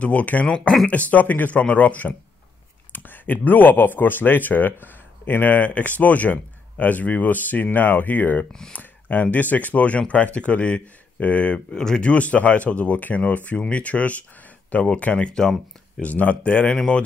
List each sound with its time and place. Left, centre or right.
0.0 s speech: left
0.6 s speech: centre
0.8 s speech: left
8.5 s speech: centre
8.7 s speech: left
11.7 s speech: centre
12.1 s speech: left
16.0 s speech: left